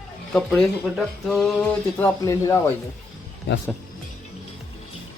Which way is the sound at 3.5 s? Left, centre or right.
Left.